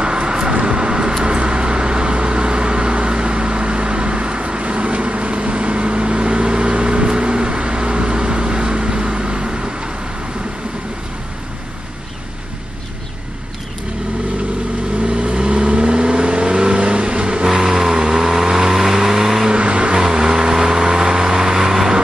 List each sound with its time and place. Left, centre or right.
0.0 s vehicle: right
15.0 s vehicle: right
17.5 s vehicle: centre
19.5 s vehicle: right
20.0 s vehicle: centre